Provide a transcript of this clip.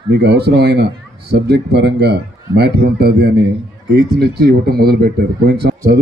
మీకు అవసరమైన సబ్జెక్ట్ పరంగా మ్యాటర్ ఉంటుంది అని 8th నుంచి ఇవ్వటం మొదలుపెట్టారు. పోయిన చదువు.